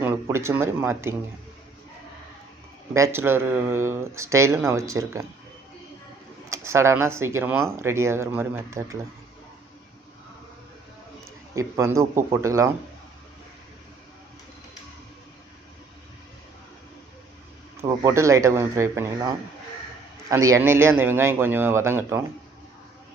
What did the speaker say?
உங்களுக்கு பிடிச்ச மாதிரி மாற்றிங்க. பேச்சுலர் ஸ்டைலில் நான் வச்சுருக்கேன். சடனாக சீக்கிரமாக ரெடி ஆகிற மாதிரி மெத்தடில். இப்போ வந்து உப்பு போட்டுக்கலாம். உப்பு போட்டு லைட்டாக கொஞ்சம் ஃப்ரை பண்ணிக்கலாம். அந்த எண்ணெயிலே அந்த வெங்காயம் கொஞ்சம் வதங்கட்டும்.